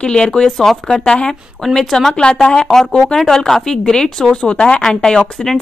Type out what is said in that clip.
की लेयर को ये सॉफ्ट करता है, उनमें चमक लाता है और कोकोनट ऑयल काफी ग्रेट सोर्स होता है एंटीऑक्सीडेंट्स।